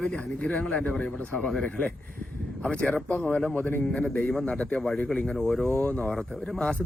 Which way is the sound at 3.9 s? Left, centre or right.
Left.